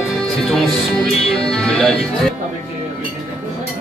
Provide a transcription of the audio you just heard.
C'est ton sourire qui me l'a dicté.